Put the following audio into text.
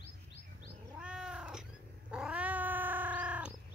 (no speech)